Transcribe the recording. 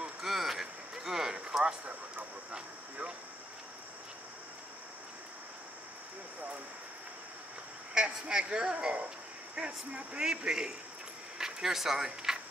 Good, good. A cross step a couple of times. Heel. Heel, Sully. That's my girl. That's my baby. Here, Sully.